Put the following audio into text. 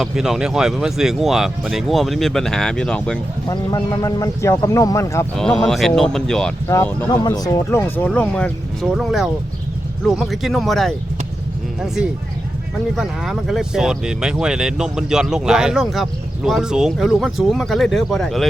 พี่น้องในห้อยมันมาซื้องัวบัดนี้งัวมันมีปัญหาพี่น้องเบิ่ง มันเกี่ยวกับนมมันครับ อ๋อ นมมันโสด เห็นนมมันหยอด ครับ โอ้ นมมันโสดลงโสดลงเมื่อโสดลงแล้ว ลูกมันก็กินนมบ่ได้ จังซี่ มันมีปัญหามันก็เลยแปลง โสดนี่ไม่ห้วยเลยนมมันหย่อนลงหลาย ย้อนลงครับ ลูกมันสูง เออลูกมันสูงมันก็เลยเด้อบ่ได้ ก็เลย